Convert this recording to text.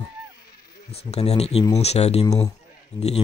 Nisim kandi hani imo shadi mo. Hindi.